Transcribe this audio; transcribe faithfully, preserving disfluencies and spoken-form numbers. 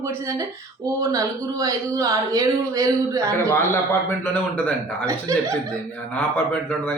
వచ్చిందంటే ఓ నలుగురు, ఐదుగురు, ఆరు, ఏడుగురు, ఏడుగురు అని అక్కడ వాళ్ళ అపార్ట్మెంట్ లోనే ఉంటదంట. ఆ విషయం చెప్పింది, నా అపార్ట్మెంట్ లో ఉంటది.